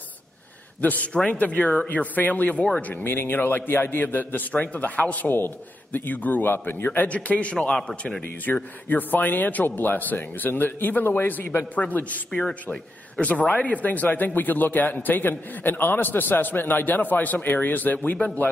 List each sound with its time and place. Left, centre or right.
0.7 s a man's voice: left
3.0 s a man's voice: left
6.5 s a man's voice: left
7.2 s a man's voice: left
8.8 s a man's voice: left
12.3 s a man's voice: centre
13.2 s a man's voice: left